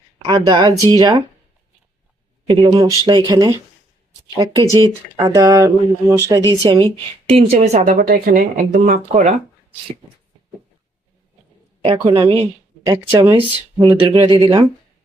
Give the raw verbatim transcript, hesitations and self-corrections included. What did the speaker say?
আদা, জিরা, এগুলো মশলা। এখানে এক কেজি আদা মশলা দিয়েছি আমি, তিন চামচ আদা বাটা এখানে একদম মাপ করা। এখন আমি এক চামচ হলুদের গুঁড়া দিয়ে দিলাম।